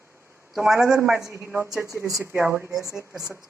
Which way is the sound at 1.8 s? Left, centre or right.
Right.